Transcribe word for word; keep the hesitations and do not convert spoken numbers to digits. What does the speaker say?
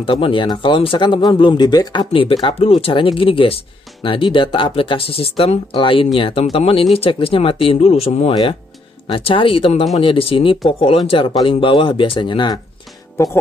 Teman-teman ya. Nah, kalau misalkan teman-teman belum di backup nih, backup dulu. Caranya gini guys. Nah, di data aplikasi sistem lainnya, teman-teman ini checklistnya matiin dulu semua ya. Nah, cari teman-teman ya di sini Poco Launcher paling bawah biasanya. Nah, Poco.